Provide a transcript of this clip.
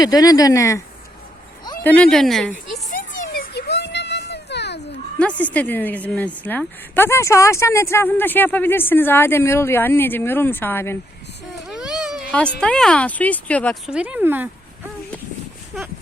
Döne döne. Döne döne. İstediğimiz gibi oynamamız lazım. Nasıl istediğiniz gibi mesela. Bakın şu ağaçların etrafında şey yapabilirsiniz. Adem yoruluyor anneciğim, yorulmuş abin. Hasta ya, su istiyor bak, su vereyim mi?